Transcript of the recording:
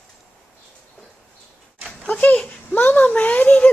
Okay, Mom, I'm ready to